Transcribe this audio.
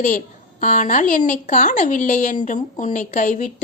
ஆனால் என்னை காணவில்லை என்றும் உன்னை கைவிட்டு.